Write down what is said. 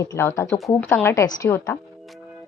घेतला होता, जो खूप चांगला टेस्टी होता.